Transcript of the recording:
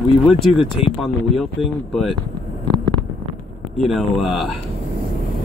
We would do the tape on the wheel thing, but you know,